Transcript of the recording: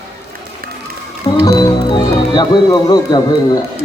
อย่าเพิ่งลงลูกอย่าเพิ่ง